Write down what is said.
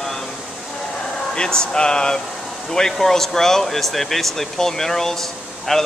The way corals grow is they basically pull minerals out of